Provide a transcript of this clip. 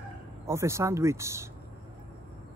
Of a sandwich.